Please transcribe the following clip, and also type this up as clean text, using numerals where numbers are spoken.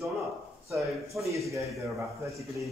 Gone up. So 20 years ago, there were about 30 billion.